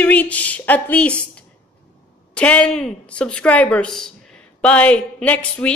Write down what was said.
Reach at least 10 subscribers by next week.